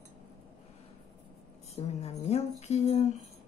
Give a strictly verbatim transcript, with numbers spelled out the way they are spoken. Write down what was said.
Семена мелкие.